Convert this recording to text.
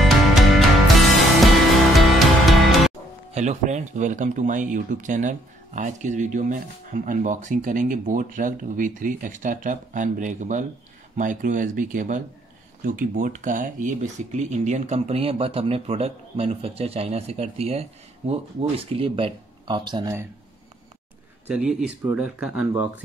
Hello friends, welcome to my YouTube channel. आज के इस वीडियो में हम अनबॉक्सिंग करेंगे boAt rugged V3 extra tough unbreakable micro USB cable, जो कि बोट का है। ये basically Indian company है, बट अपने प्रोडक्ट मैन्युफैक्चर चाइना से करती है। वो इसके लिए बेस्ट ऑप्शन है। चलिए इस प्रोडक्ट का अनबॉक्सिंग।